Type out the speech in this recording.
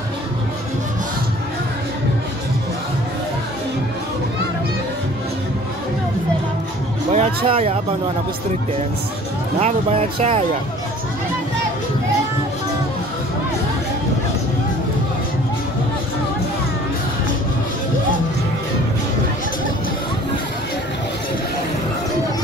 Bayatshaya abantwana kwi-street dance, nabo bayatshaya.